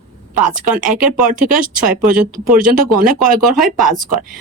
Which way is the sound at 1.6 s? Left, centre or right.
Right.